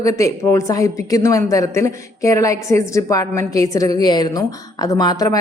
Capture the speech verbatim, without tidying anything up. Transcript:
പ്രോത്സാഹിപ്പിക്കുന്നുവെന്ന തരത്തിൽ Kerala excise department കേസെടുക്കുകയായിരുന്നു. അതുമാത്രമല്ല.